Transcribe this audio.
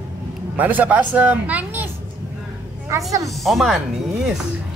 Manis apa asem? Manis. Asem. Oh, manis.